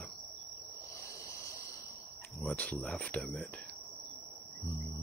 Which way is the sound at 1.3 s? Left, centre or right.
Left.